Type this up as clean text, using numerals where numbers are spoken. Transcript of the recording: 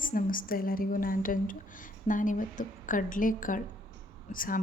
ನಮಸ್ತೆ ಎಲ್ಲರಿಗೂ, ನಾನು ರಂಜು. ನಾನಿವತ್ತು ಕಡಲೆಕಾಳು ಸಾಂಬಾರು.